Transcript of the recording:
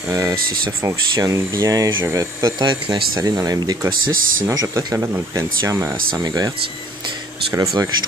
Si ça fonctionne bien, je vais peut-être l'installer dans la MDK6. Sinon, je vais peut-être la mettre dans le Pentium à 100 MHz. Parce que là, il faudrait que je